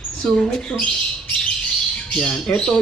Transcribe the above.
Sungit oh. Yan. Ito.